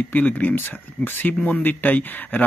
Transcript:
Pilgrim's. Shiva মন্দিরটাই।